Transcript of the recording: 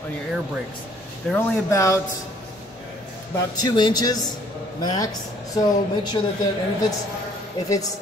On your Airbrakes. They're only about 2 inches max, so make sure that and if it's